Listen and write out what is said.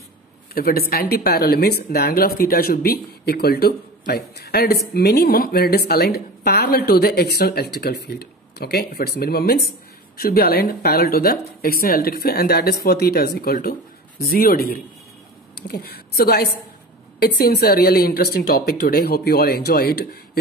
If it is antiparallel means the angle of theta should be equal to pi, and it is minimum when it is aligned parallel to the external electrical field. Okay, if it's minimum means should be aligned parallel to the external electric field, and that is for theta is equal to 0 degree. Okay, so guys, it seems a really interesting topic today. Hope you all enjoy it.